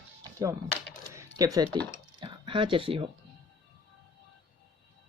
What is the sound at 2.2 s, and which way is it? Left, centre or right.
Speech, right.